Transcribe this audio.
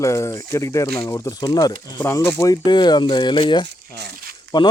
கேட்டுக்கிட்டே இருந்தாங்க. ஒருத்தர் சொன்னார். அப்புறம் அங்கே போயிட்டு அந்த இலையை பண்ணோம்.